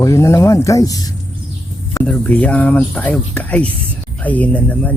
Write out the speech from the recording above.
Ayun na naman guys. Derbiya na naman tayo guys. Ayun na naman.